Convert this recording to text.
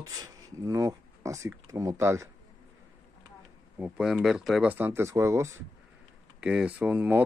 No así como tal. Como pueden ver, trae bastantes juegos que son mods.